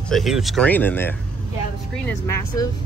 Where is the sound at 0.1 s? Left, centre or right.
Centre.